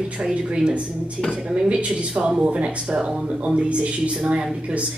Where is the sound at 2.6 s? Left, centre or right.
Right.